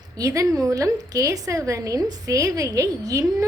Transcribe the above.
இதன் மூலம் கேசவனின் சேவையை இன்னும்